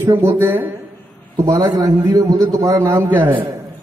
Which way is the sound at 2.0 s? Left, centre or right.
Right.